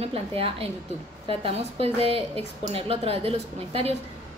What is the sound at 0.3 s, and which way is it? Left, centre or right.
A woman's voice, right.